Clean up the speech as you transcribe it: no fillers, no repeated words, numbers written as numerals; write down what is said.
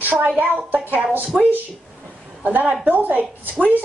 Tried out the cattle squeeze chute. And then I built a squeeze